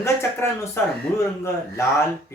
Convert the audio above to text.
रंगचक्रानुसार मूळ रंग लाल,